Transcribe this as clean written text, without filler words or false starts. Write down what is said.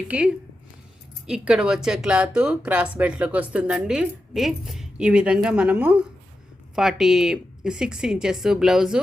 ఇక్కడ వచ్చే cloth cross బెల్ట్లోకి వస్తుందండి. ఈ విధంగా మనము 46 ఇంచెస్ బ్లౌజు.